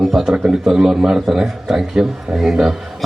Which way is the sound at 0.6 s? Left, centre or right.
Centre.